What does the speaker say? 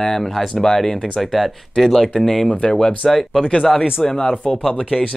and Highsnobiety and things like that did like the name of their website. But because obviously I'm not a full publication,